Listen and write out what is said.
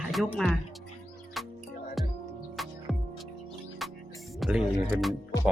ยกมา ลี่เป็นของ